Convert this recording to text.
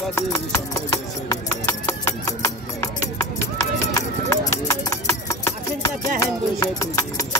আসেন।